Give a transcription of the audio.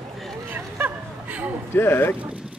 Dick.